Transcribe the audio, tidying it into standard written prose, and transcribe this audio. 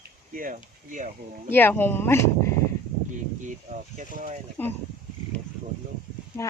เยื่อหุ้ม เยื่อหุ้มมัน กรีดออกจักหน่อยแล้วก็กดลง ละ